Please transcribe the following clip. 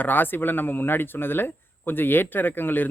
ராசி பலன் நம்ம முன்னாடி சொன்னதில் கொஞ்சம் ஏற்ற இறக்கங்கள்.